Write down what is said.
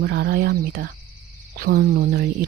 알아야 합니다. 구원론을.